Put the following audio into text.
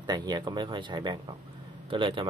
แต่เฮียก็ไม่ค่อยใช้แบ่งหรอก ก็เลยจะมา